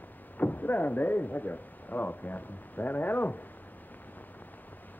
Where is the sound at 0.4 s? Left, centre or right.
Left.